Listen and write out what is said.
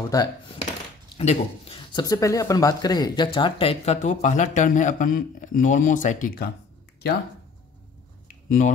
होता है। देखो सबसे पहले अपन बात करें या चार टाइप का, तो पहला टर्म है अपन नॉर्मोसाइटिक का। क्या?